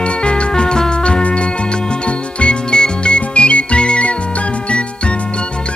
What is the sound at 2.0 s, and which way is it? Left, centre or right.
Jingle, left.